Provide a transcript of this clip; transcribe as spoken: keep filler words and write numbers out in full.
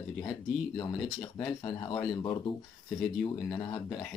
الفيديوهات دي. لو ما لقيتش إقبال فأنا هأعلن برضو في فيديو إن أنا هبدأ أحل.